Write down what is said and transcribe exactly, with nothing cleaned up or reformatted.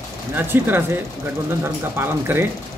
अच्छी तरह से गठबंधन धर्म का पालन करें।